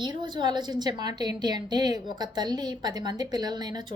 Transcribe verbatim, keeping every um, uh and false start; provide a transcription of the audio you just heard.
ఈ రోజు ఆలోచించే మాట ఏంటి అంటే, ఒక తల్లి పది మంది పిల్లలనైనా.